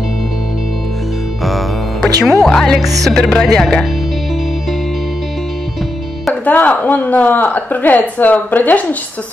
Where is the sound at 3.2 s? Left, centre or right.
Centre.